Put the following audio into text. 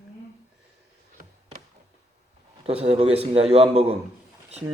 또 찾아보겠습니다. 요한복음.